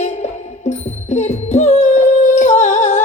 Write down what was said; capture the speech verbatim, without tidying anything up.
ผิดพ่อ